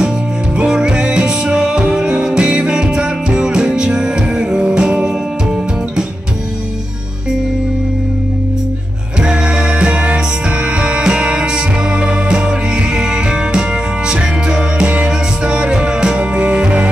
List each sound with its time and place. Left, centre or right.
0.7 s music: centre
9.2 s music: centre